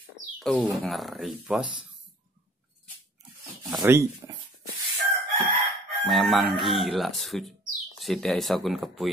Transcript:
Ngeri bos, ngeri. Memang gila si Daisakusen Kebo.